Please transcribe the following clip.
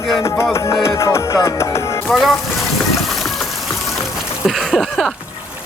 Ogień wodny fontanny. Uwaga!